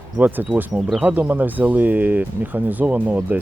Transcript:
28-му бригаду мене взяли, механізовану.